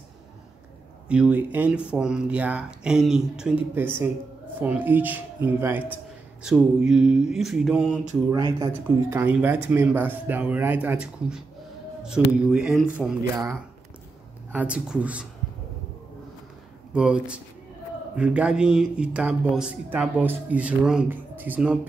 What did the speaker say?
You will earn from their earning 20% from each invite. So if you don't want to write article, you can invite members that will write articles. So you will earn from their articles. But regarding Etherbox, Etherbox is wrong. It is not.